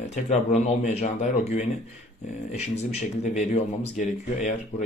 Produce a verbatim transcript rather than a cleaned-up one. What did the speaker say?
Tekrar buranın olmayacağına dair o güveni eşimize bir şekilde veriyor olmamız gerekiyor. Eğer burayı